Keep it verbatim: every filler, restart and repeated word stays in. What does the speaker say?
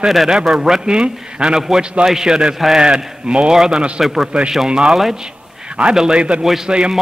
Had ever written and of which they should have had more than a superficial knowledge. I believe that we see a